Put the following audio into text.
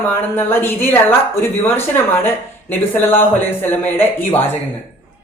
ആണെന്നുള്ള രീതിയിലുള്ള ഒരു വിമർശനമാണ് നബി സല്ലല്ലാഹു അലൈഹി വസല്ലമയുടെ ഈ വാചകങ്ങൾ.